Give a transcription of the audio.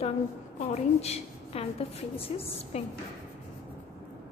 Tongue orange and the face is pink.